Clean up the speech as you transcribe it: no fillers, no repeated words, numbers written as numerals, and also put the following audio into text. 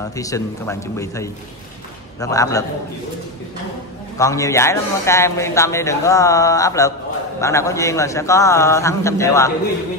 Thí sinh các bạn chuẩn bị thi rất là áp lực. Còn nhiều giải lắm, các em yên tâm đi, đừng có áp lực. Bạn nào có duyên là sẽ có thắng 100 triệu à.